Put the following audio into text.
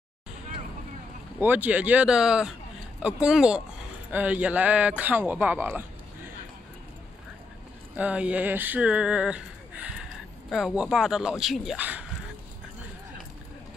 我姐姐的公公，也来看我爸爸了，也是，我爸的老亲家。